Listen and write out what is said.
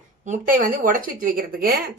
முட்டை வந்து உடச்சி ஊற்றி வைக்கிறதுக்கு.